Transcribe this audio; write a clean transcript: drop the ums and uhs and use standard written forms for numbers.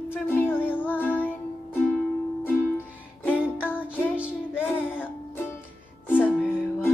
Familiar line, and I'll cherish that summer.